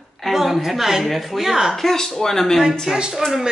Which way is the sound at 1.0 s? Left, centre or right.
Centre.